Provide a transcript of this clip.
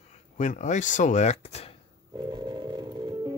When I select.